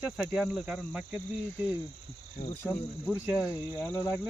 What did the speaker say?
त्यासाठी आणलं कारण मक्यात बी ते बुरशा यायला लागल्या.